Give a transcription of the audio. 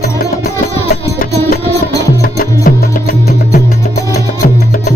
(no speech)